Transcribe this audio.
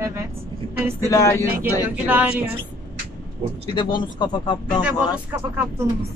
Evet. Her istediğin önüne Güler yüzlü geliyor. ekip. Güler yüz. Bir de bonus kafa kaptan var. Bir de bonus kafa kaptanımız.